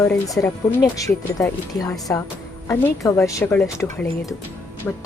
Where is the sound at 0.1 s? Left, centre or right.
Centre.